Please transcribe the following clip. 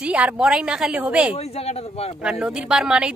আর বড়াই না খাইলে হবে? আর নদীর পার মানেই।